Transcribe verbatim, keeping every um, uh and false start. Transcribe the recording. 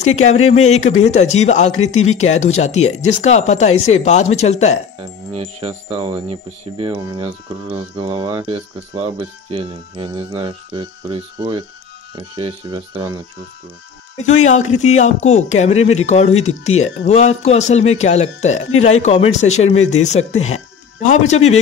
इसके कैमरे में एक बेहद अजीब आकृति भी कैद हो जाती है, जिसका पता इसे बाद में चलता है। Мне сейчас стало не по себе, у меня закружилась голова, резкая слабость в теле. Я не знаю, что это происходит. Вообще я себя странно чувствую. जो ये आकृति आपको कैमरे में रिकॉर्ड हुई दिखती है वो आपको असल में क्या लगता है? अपनी राय कमेंट सेक्शन में दे सकते हैं। यहाँ पर जब ये।